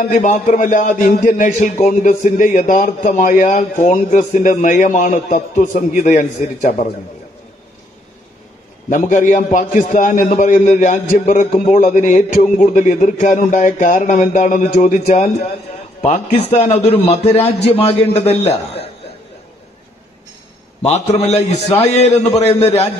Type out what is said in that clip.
ഗാന്ധി മാത്രമല്ല, അത് Indian national കോൺഗ്രസിന്റെ യഥാർത്ഥമായ കോൺഗ്രസിന്റെ നയമാണ്, തത്വസംഹിത അനുസരിച്ചാ പറഞ്ഞത്. നമുക്കറിയാം, പാകിസ്ഥാൻ എന്ന് പറയുന്ന രാജ്യം പിറക്കുമ്പോൾ അതിനെ ഏറ്റവും കൂടുതൽ എതിർക്കാനുണ്ടായ കാരണം എന്താണെന്ന് ചോദിച്ചാൽ, പാകിസ്ഥാൻ അതൊരു മതരാജ്യമാകേണ്ടതല്ല. മാത്രമല്ല, ഇസ്രായേൽ എന്ന് പറയുന്ന രാജ്യം